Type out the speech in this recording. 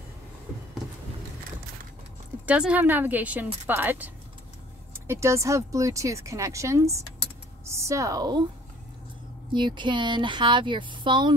It doesn't have navigation, but it does have Bluetooth connections. So you can have your phone